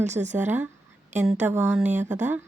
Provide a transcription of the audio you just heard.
చూసారా ఎంత బాగున్నాయో కదా.